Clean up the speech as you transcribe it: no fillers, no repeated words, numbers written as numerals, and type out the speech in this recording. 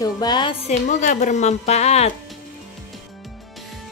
Coba, semoga bermanfaat.